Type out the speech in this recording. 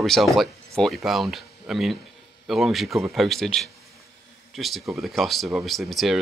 Probably sell for like £40. I mean, as long as you cover postage, just to cover the cost of obviously material.